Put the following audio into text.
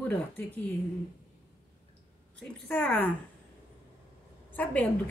Ter que sempre estar sabendo.